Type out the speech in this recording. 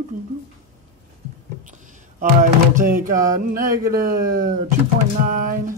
I will take negative 2.9.